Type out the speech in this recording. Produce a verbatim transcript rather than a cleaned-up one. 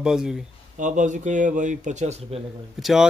बाजू की? आप बाजू का है भाई पचास रुपये लगा। पचास।